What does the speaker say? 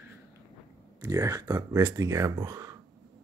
Yeah, not wasting ammo.